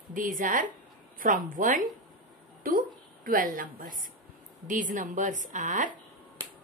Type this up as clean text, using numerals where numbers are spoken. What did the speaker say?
These are from 1 to 12 numbers. These numbers are.